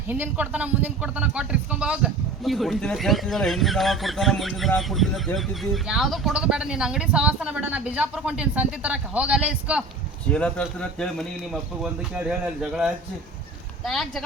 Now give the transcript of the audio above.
ಹಿಂದಿನ ಕೊಡ್ತಾನ, ಮುಂದಿನ ಕೊಡ್ತಾನ, ಕೊಟ್ಟ ಇಸ್ಕೊಂಬ ಹೋಗ. ಮತ್ತೆ ಕೊಡ್ತೀನಿ ಅಂತ ಹೇಳ್ತಿದ್ದಲ್ಲ, ಹಿಂದಿನ ಅವ ಕೊಡ್ತಾನ, ಮುಂದಿನ ನಾ ಕೊಡ್ತೀನಿ ಅಂತ ಹೇಳ್ತಿದ್ದಿ. ಯಾವ್ದು ಕೊಡೋದು ಬೇಡ, ನಿನ್ನ ಅಂಗಡಿ ಸವಾಸನ ಬೇಡ. ನಾ ಬಿಜಾಪುರ ಹೊಂಟೀನಿ ಸಂತಿ ತರಕ, ಹೋಗಲ್ಲೇ ಇಸ್ಕೋ. ಚೀಲ ತರ್ತೀನಿ ಅಂತ ಹೇಳಿ ಮನೆಗೆ ನಿಮ್ಮ ಅಪ್ಪಗೆ ಒಂದಕ್ಕೆ ಎರಡು ಹೇಳಿ ಅಲ್ಲಿ ಜಗಳ ಹಚ್ಚಿ. ನಾ ಯಾಕೆ ಜಗಳ?